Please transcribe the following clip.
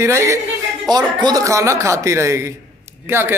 रहेगी और खुद खाना खाती रहेगी। क्या?